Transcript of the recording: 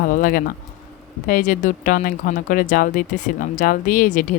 ভালো লাগে না। তাই এই যে দুধটা অনেক ঘন করে জাল দিতেছিলাম, জাল দিয়ে এই যে ঢেলে।